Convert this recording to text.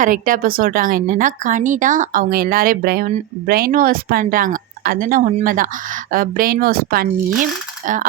கரெக்டாக இப்போ சொல்கிறாங்க என்னென்னா, கனி தான் அவங்க எல்லாரையும் பிரெயின் வாஷ் பண்ணுறாங்க. அதுனா உண்மை தான். பிரெயின் வாஷ் பண்ணி.